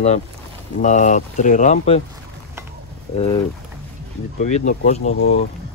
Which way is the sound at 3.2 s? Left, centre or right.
Centre.